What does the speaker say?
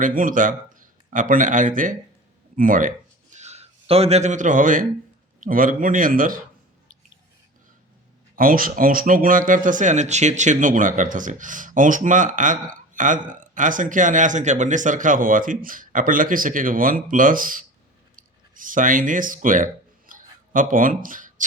ગુણતા આપણને આ રીતે મળે. તો વિદ્યાર્થી મિત્રો, હવે વર્ગમૂળની અંદર અંશ અંશનો ગુણાકાર થશે અને છેદ છેદનો ગુણાકાર થશે. અંશમાં આ સંખ્યા અને આ સંખ્યા બંને સરખા હોવાથી આપણે લખી શકીએ કે one plus sine A square upon.